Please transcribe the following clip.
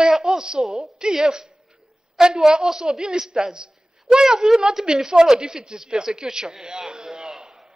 Also PF and were also ministers. Why have you not been followed if it is persecution?